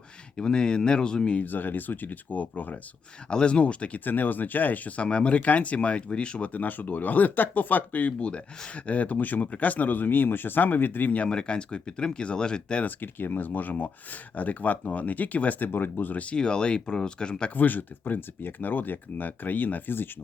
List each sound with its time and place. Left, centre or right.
0.3 s speech: left
1.4 s speech: left
3.2 s speech: left
4.0 s speech: left
5.0 s speech: left
6.5 s speech: left
8.2 s speech: left
11.3 s speech: left
12.8 s speech: left
16.4 s speech: left
17.5 s speech: left